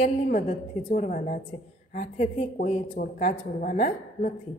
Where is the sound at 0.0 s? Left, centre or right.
Left.